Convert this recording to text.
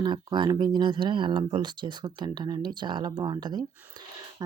నాకు అనిపించినా సరే అల్లం పులుసు చేసుకుని తింటానండి, చాలా బాగుంటుంది.